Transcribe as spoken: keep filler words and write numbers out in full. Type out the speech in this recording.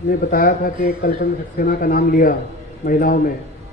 ने बताया था कि कल्पना सक्सेना का नाम लिया महिलाओं में।